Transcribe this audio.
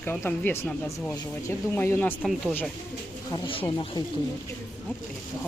Там вес треба зважувати. Я думаю, нас там теж хорошо нахитують. От як.